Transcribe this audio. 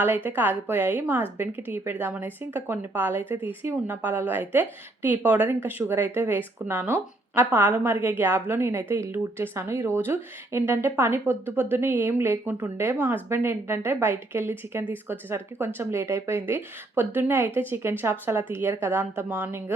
పాలైతే కాగిపోయాయి. మా హస్బెండ్కి టీ పెడదామనేసి ఇంకా కొన్ని పాలైతే తీసి ఉన్న పాలలో అయితే టీ పౌడర్ ఇంకా షుగర్ అయితే వేసుకున్నాను. ఆ పాలు మరిగే గ్యాప్లో నేనైతే ఇల్లు ఊడ్చేసాను. ఈరోజు ఏంటంటే పని పొద్దు పొద్దున్నే ఏం లేకుంటుండే. మా హస్బెండ్ ఏంటంటే బయటికెళ్ళి చికెన్ తీసుకొచ్చేసరికి కొంచెం లేట్ అయిపోయింది. పొద్దున్నే అయితే చికెన్ షాప్స్ అలా తీయరు కదా అంత మార్నింగ్.